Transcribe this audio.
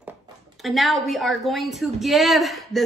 And now we are going to give the